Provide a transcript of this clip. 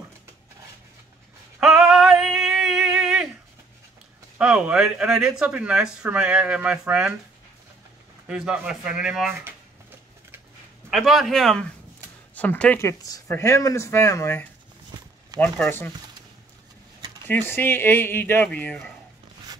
Hi! Oh, and I did something nice for my friend, who's not my friend anymore. I bought him some tickets for him and his family, one person, to see AEW.